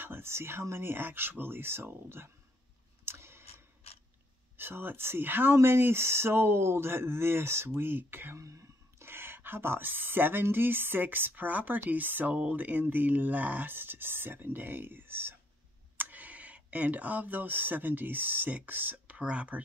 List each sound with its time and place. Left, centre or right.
0.0 s speech: right
3.1 s a sound: right
4.6 s speech: right
8.4 s speech: right
9.0 s speech: right
16.0 s speech: right